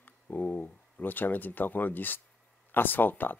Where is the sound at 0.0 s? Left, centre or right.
Left.